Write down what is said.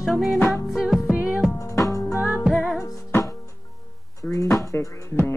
Show me not to feel the past. 3, 6, 9.